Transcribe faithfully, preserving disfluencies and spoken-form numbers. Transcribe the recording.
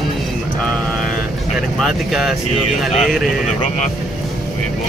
Uh, carismática, ha sido bien alegre. De bromas.